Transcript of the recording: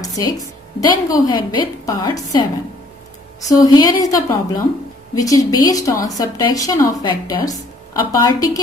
6, then go ahead with part 7. So here is the problem, which is based on subtraction of vectors. A particle